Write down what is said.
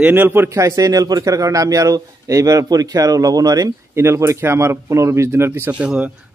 Annual পৰীক্ষা আহিছে, annual পৰীক্ষাৰ কাৰণে আমি আৰু এইবাৰ পৰীক্ষা আৰু ল'ব নোৱাৰিম। এনুৱেল পৰীক্ষা আমাৰ 15-20 দিনৰ পিছতে।